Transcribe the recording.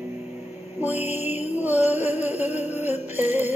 We were a pair.